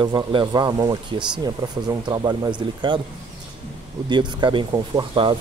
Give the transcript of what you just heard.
Levar a mão aqui assim, ó, para fazer um trabalho mais delicado, o dedo ficar bem confortável.